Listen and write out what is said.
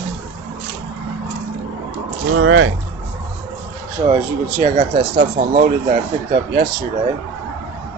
Alright. So as you can see, I got that stuff unloaded that I picked up yesterday.